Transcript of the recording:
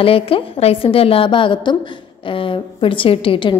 മസാലയൊക്കെ റൈസിന്റെ എല്ലാ ഭാഗത്തും പിടിച്ച് കിട്ടിയിട്ടുണ്ട്.